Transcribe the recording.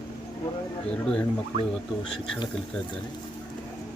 ಎರಡು ಹೆಣ್ಮಕ್ಕಳು ಇವತ್ತು ಶಿಕ್ಷಣ ಕಲಿತಾ ಇದ್ದಾರೆ.